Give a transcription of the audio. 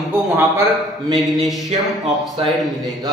हमको वहां पर मैग्नीशियम ऑक्साइड मिलेगा।